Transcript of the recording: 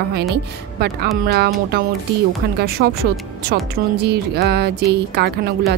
হয়নি, বাট আমরা মোটামুটি ওখানকার সব শতরঞ্জির যেই কারখানাগুলো।